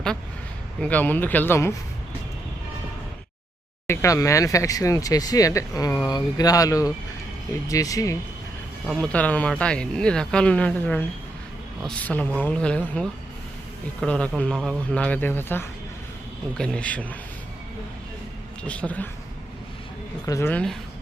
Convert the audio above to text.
ఇంకా ముందుకు వెళ్దాము. ఇక్కడ మ్యానుఫ్యాక్చరింగ్ చేసి అంటే విగ్రహాలు ఇది చేసి అమ్ముతారనమాట. ఎన్ని రకాలు ఉన్నాయంటే చూడండి, అస్సలు మామూలుగా లేవు. ఇక్కడ రకం నాగదేవత, గణేషుడు చూస్తున్నారుగా. ఇక్కడ చూడండి.